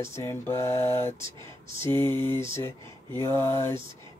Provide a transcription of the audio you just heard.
But she's yours.